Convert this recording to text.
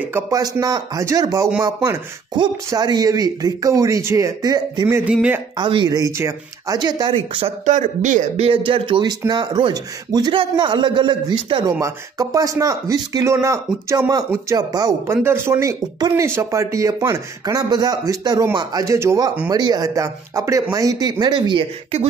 કપાસના હાજર ભાવમાં પણ ખૂબ સારી એવી રિકવરી છે તે ધીમે ધીમે આવી રહી છે. આજે તારીખ 17/2/2024ના રોજ ગુજરાતના અલગ અલગ વિસ્તારોમાં કપાસના 20 કિલોના ઊંચામાં ઊંચા ભાવ 1500ની ઉપરની સપાટીએ પણ ઘણા બધા વિસ્તારોમાં આજે જોવા મળ્યા હતા. આપણે માહિતી મેળવીએ કે.